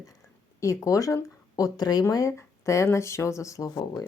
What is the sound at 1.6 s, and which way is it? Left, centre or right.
Speech, left.